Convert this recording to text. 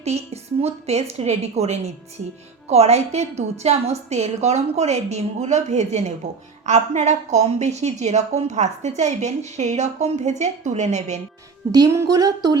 একটি smooth paste ready করে নিচ্ছি। কড়াইতে 2 চামচ তেল গরম করে ডিমগুলো ভেজে নেব। আপনারা কম বেশি যেরকম ভাজতে চাইবেন সেই রকম ভেজে তুলে নেবেন। ডিমগুলো তুলে।